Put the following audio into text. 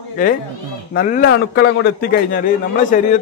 നല്ല അണുക്കൾ അങ്ങോട്ട് എത്തിക്കഴിഞ്ഞാൽ നമ്മളെ ശരീരത്തിൽ.